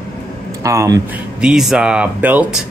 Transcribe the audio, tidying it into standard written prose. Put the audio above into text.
These belt.